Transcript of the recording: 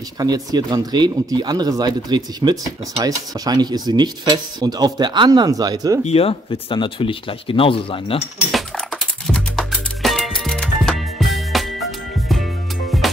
Ich kann jetzt hier dran drehen und die andere Seite dreht sich mit. Das heißt, wahrscheinlich ist sie nicht fest. Und auf der anderen Seite, hier, wird es dann natürlich gleich genauso sein, ne?